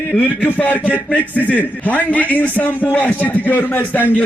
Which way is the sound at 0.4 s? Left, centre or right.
Left.